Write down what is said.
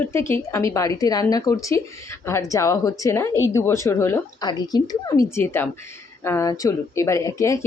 থেকেই আমি বাড়িতে রান্না করছি, আর যাওয়া হচ্ছে না। এই 2 বছর হলো, আগে কিন্তু আমি যেতাম। চলুন এবার একে একে।